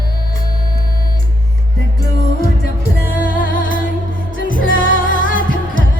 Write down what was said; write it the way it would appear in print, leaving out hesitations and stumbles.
แต่กลัวจะเพลินจนเพลอทั้งเคย